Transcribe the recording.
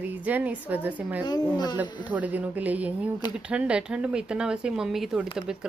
Reason इस वजह से मैं मतलब थोड़े दिनों के लिए यहीं हूँ, क्योंकि ठंड है, ठंड में इतना वैसे ही मम्मी की थोड़ी तबीयत।